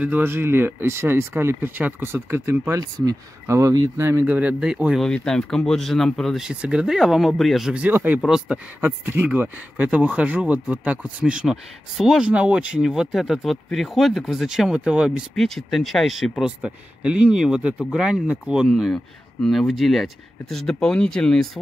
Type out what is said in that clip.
Предложили, искали перчатку с открытыми пальцами, а во Вьетнаме говорят, да, ой, во Вьетнаме, в Камбодже нам продавщица говорит, да я вам обрежу, взяла и просто отстригла. Поэтому хожу вот так вот смешно. Сложно очень вот этот вот переход, так вы зачем вот его обеспечить, тончайшие просто линии, вот эту грань наклонную выделять. Это же дополнительные.